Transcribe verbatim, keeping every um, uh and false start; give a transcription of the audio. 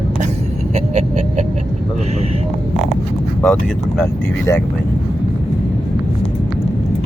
భగవద్గీత ఉండాలి, టీవీ లేకపోయినా.